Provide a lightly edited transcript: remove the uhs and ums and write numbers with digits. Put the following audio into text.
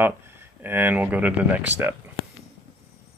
Out, and we'll go to the next step.